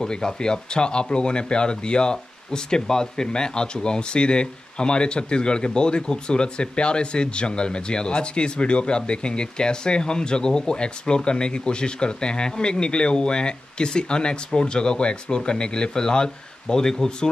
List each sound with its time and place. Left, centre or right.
0.0 s speech: left